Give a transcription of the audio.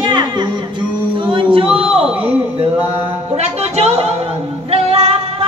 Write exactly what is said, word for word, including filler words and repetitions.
Tujuh. Tujuh. Ini delapan. Udah tujuh. Delapan.